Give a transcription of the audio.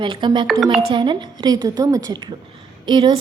Welcome back to my channel రీతుతో ముచ్చట్లు. ఈరోజు